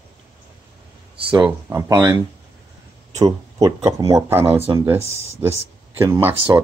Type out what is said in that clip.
So I'm planning to put a couple more panels on this. This can max out